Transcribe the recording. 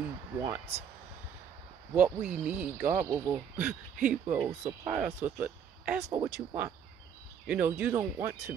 We want, what we need, God will He will supply us with. But ask for what you want. You know, you don't want to